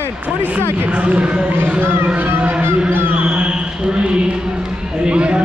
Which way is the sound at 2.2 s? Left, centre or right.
Right.